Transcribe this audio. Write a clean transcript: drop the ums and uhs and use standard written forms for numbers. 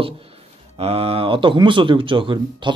Одоо хүмүүс бол юу гэж байгаа гэхээр.